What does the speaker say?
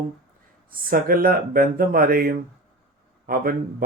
സകല ബദ്ധന്മാരെയും അവൻ.